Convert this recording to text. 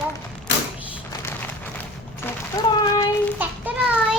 Tractor oil. Tractor.